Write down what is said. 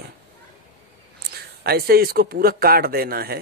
ऐसे इसको पूरा काट देना है।